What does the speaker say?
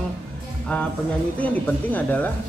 Penyanyi itu yang dipenting adalah.